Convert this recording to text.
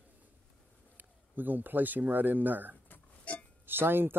We're going to place him right in there. Same thing.